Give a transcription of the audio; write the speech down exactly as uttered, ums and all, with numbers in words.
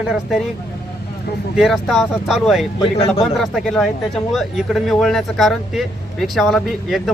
रस्त्याने ते रस्ता असा चालू आहे, पलीकडला बंद रस्ता केला आहे. त्याच्यामुळं इकडे मी वळण्याचं कारण ते रिक्षावाला बी एकदम.